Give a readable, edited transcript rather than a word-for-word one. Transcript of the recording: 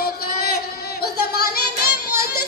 होकर वो ज़माने में।